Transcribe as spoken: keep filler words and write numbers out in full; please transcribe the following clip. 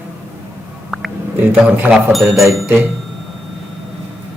তিনি তখন খেলাফতের দায়িত্বে।